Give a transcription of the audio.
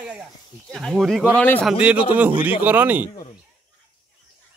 হুৰি କରନି ଶାନ୍ତି, ଏଠୁ ତୁମେ ହୁରି କରନି।